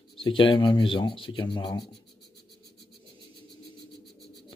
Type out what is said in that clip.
C'est quand même amusant, c'est quand même marrant.